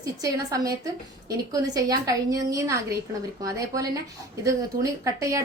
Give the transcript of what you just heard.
Stitch ചെയ്യുന്ന സമയത്ത് എനിക്കൊന്ന് ചെയ്യാൻ കഴിഞ്ഞെന്ന് ആഗ്രഹിക്കണവർക്കും, അതേപോലെ തന്നെ ഇത് തുണി കട്ട് ചെയ്യാൻ.